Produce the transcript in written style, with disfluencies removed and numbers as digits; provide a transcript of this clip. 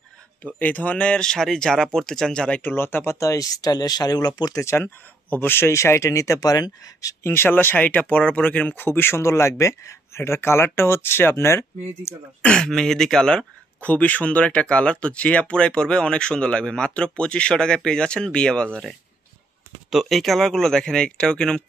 তো এই ধরনের শাড়ি যারা পরতে চান, যারা একটু লতা পাতা স্টাইলের শাড়িগুলো পরতে চান, অবশ্যই এই শাড়িটা নিতে পারেন। ইনশাল্লাহ শাড়িটা পরার পরে কিরকম খুবই সুন্দর লাগবে। আর এটার কালারটা হচ্ছে আপনার মেহেদি কালার, খুবই সুন্দর একটা কালার। তো যে আপুরাই পরবে অনেক সুন্দর লাগবে। মাত্র 2500 টাকায় পেয়ে যাচ্ছেন বিয়ে বাজারে। তো এই কালারগুলো দেখেন, এটাও কিন্তু।